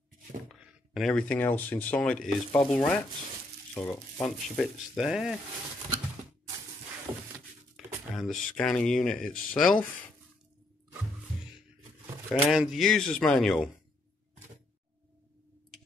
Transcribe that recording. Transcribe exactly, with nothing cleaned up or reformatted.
And everything else inside is bubble wrapped. So I've got a bunch of bits there. And the scanning unit itself. And the user's manual.